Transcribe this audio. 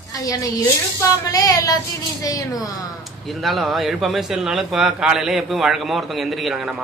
என்னை எழுப்பாமலே எல்லாத்தையும் நீ செய்யணும். இருந்தாலும் எழுப்பாமே செய்யலனாலும் இப்போ காலையில எப்பயும் வழக்கமாக ஒருத்தவங்க எந்திரிக்கிறாங்க. நம்ம.